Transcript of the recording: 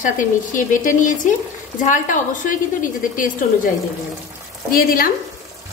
সাথে মিশিয়ে বেটে নিয়েছি। ঝালটা অবশ্যই কিন্তু নিজেদের টেস্ট অনুযায়ী দেবেন। দিয়ে দিলাম।